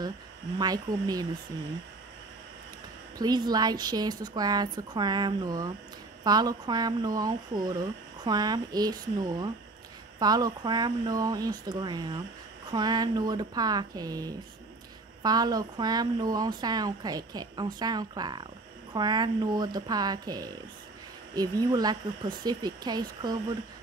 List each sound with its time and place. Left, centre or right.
0.6 s a woman's voice: centre
3.2 s a woman's voice: centre